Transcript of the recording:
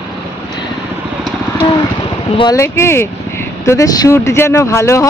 বলে কি তোদের শ্যুট যেন ভালো।